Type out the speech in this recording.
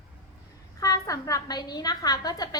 ค่ะสำหรับใบนี้นะคะก็จะเป็น